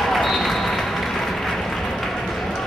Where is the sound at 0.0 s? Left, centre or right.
Centre.